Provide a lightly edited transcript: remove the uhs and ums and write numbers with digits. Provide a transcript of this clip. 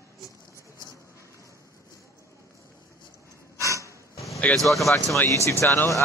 Hey guys, welcome back to my YouTube channel.